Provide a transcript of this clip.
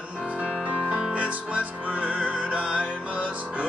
It's westward I must go.